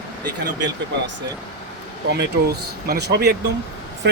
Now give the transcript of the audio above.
এখানেও bell paper আছে, tomatoes, মানে সবই একদম।